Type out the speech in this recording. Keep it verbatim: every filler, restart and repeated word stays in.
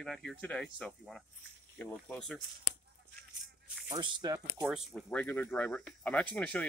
That here today, so if you wanna get a little closer. First step, of course, with regular dry brush. I'm actually gonna show you.